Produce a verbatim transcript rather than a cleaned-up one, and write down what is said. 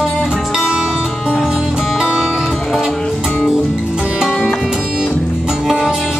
(no speech)